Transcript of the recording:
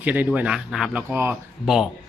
เครียดได้ด้วยนะครับ แล้วก็บอก